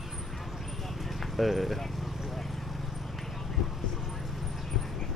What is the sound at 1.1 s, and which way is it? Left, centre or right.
Speech, centre.